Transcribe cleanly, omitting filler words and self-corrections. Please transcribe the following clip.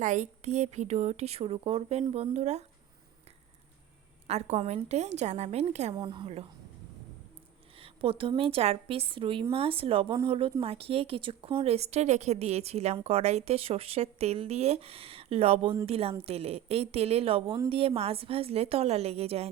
Like দিয়ে ভিডিওটি শুরু করবেন বন্ধুরা, আর কমেন্টে জানাবেন কেমন হলো। প্রথমে 4 পিস রুই মাছ লবণ হলুদ মাখিয়ে কিছুক্ষণ রেস্টে রেখে দিয়েছিলাম। কড়াইতে সর্ষের তেল দিয়ে লবণ দিলাম তেলে। এই তেলে লবণ দিয়ে মাছ ভাজলে তলা লেগে যায়।